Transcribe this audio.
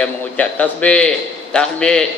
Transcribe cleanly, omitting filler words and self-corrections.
Mengucap tasbih, tahmid.